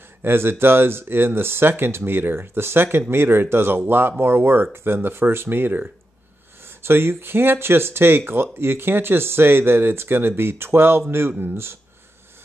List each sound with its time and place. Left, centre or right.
0.2 s speech: right
6.8 s speech: right